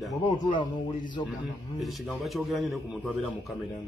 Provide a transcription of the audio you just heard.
Bw'oba otuula n'owuliriza ogamba, Ekyo kigambo bakyogera nnyo ne ku muntu abeera mu kamera.